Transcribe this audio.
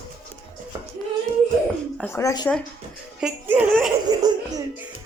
Arkadaşlar hackliyorum.